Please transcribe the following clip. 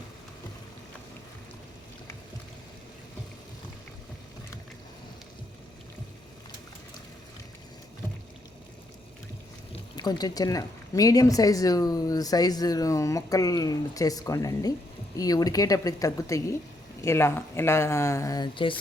కొంచెం చిన్న medium size ముక్కలు చేసుకోండి. ఈ ఉడికేటప్పటికి తగ్గుతాయి. ఇలా ఇలా చేసి.